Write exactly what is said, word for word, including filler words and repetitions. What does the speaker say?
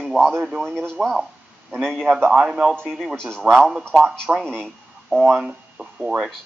While they're doing it as well. And then you have the I M L T V, which is round-the-clock training on the Forex.